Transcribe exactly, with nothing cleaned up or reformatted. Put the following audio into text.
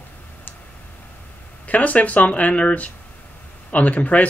Can I save some energy on the compressor?